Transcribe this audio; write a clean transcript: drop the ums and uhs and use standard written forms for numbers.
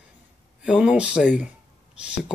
Eu não sei se.